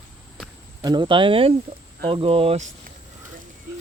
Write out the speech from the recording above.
Ano tayo ngayon? August.